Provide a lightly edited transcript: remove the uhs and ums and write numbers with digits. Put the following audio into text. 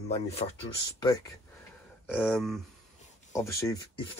Manufacturer's spec. Obviously, if